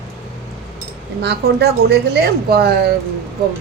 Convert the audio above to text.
মাখনটা গলে গেলে।